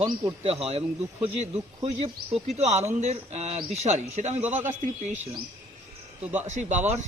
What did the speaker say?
করতে হয় এবং দুঃখই যে প্রকৃত আনন্দের দিশারি, সেটা আমি বাবার কাছ থেকে পেয়েছিলাম। তো সেই বাবার।